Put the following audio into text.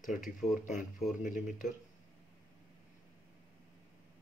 34.4 millimeter.